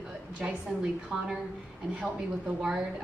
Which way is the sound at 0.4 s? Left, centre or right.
Centre.